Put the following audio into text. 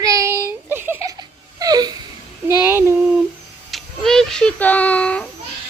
Friends, నేను వీక్షిక.